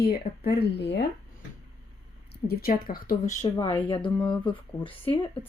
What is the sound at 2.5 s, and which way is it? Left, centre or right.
Speech, left.